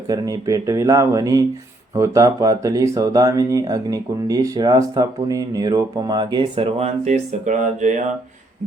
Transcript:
करणी पेटविला वनी. होता पातली सौदामिनी अग्निकुंडी शिळा स्थापुनी. निरोप मागे सर्वांते सकळा जया.